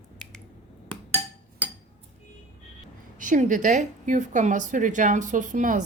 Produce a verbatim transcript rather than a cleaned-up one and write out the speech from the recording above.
Şimdi de yufkama süreceğim sosumu hazırlıyorum.